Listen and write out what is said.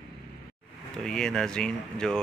तो ये नाज़रीन जो।